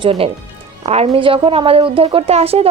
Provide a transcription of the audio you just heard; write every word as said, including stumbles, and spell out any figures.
জনের। আর্মি যখন আমাদের উদ্ধার করতে আসে।